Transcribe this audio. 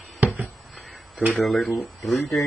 To the little breathing.